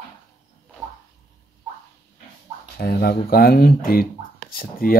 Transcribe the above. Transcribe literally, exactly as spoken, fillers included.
Saya lakukan di setiap.